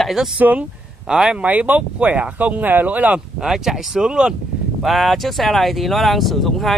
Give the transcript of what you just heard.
Chạy rất sướng. Đấy, máy bốc khỏe không hề lỗi lầm. Đấy, chạy sướng luôn. Và chiếc xe này thì nó đang sử dụng hai.